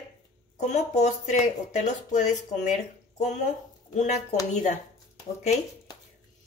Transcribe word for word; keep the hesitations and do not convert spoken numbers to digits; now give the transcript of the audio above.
Como postre o te los puedes comer como una comida, ¿ok?